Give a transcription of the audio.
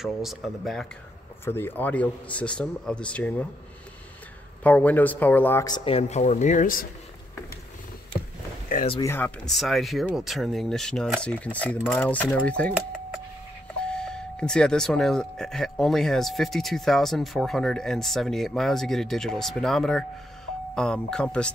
Controls on the back for the audio system of the steering wheel. Power windows, power locks, and power mirrors. As we hop inside here, we'll turn the ignition on so you can see the miles and everything. You can see that this one only has 52,478 miles. You get a digital speedometer, compass.